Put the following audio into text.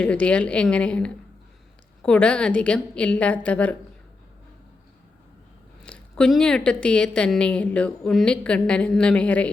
എഴുതിയാൽ എങ്ങനെയാണ്? കുട അധികം ഇല്ലാത്തവർ. കുഞ്ഞേട്ടത്തിയെ തന്നെയല്ലോ ഉണ്ണിക്കണ്ണനെന്നുമേറെ.